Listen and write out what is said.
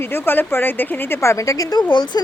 Video কলে product দেখে নিতে পারবেন। এটা কিন্তু হোলসেল।